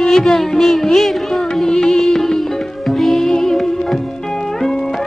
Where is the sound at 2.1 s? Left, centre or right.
Centre.